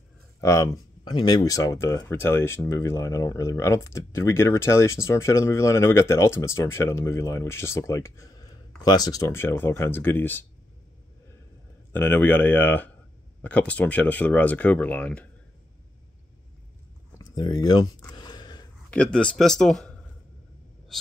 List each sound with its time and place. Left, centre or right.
0.4 s speech: centre
11.9 s speech: centre
17.2 s a sound: centre
18.9 s speech: centre